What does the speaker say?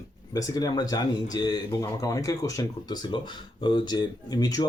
Basically আমরা জানি যে, এবং আমাকে অনেকে কোশ্চেন করতেছিল যে মিউচুয়াল।